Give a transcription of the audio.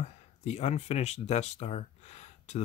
the unfinished Death Star to the